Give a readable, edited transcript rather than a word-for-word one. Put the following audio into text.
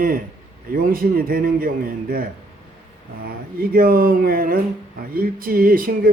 용신이 되는 경우인데, 이 경우에는 일지 신금.